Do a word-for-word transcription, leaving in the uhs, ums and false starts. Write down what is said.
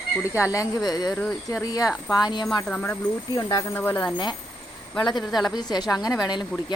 കുടിക്കാം. അല്ലെങ്കിൽ ഒരു ചെറിയ പാനീയമായിട്ട് നമ്മുടെ ബ്ലൂ ടീ ഉണ്ടാക്കുന്ന പോലെ തന്നെ വെള്ളത്തിലിട്ട് തിളപ്പിച്ച ശേഷം അങ്ങനെ വേണേലും കുടിക്കാം.